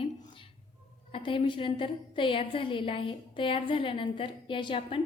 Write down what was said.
आता हे मिश्रण तर तयार झालेलं आहे. तयार झाल्यानंतर याची आपण